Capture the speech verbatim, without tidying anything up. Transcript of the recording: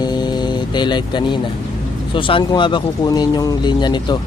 Taillight kanina. So saan ko nga ba kukunin yung linya nito?